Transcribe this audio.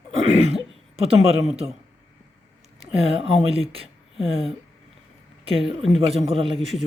প্রথমবারের মতো আওয়ামী লীগ কে নির্বাচন করার লাগি সুযোগ।